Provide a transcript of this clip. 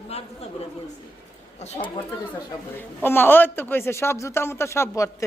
ও মা, ওই তো কইছে সব জুতা মুতা সব ভরতে।